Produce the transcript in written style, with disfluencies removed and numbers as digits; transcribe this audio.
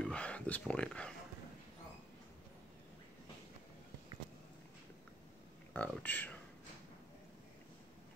At this point. Ouch.